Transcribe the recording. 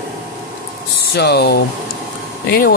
So, anyway.